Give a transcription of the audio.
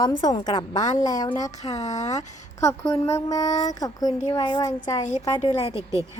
อมส่งกลับบ้านแล้วนะคะ ขอบคุณมากๆ ขอบคุณที่ไว้วางใจให้ป้าดูแลเด็กๆ